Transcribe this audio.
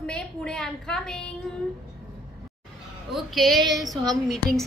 May Pune, I am coming. Okay, so हम meeting.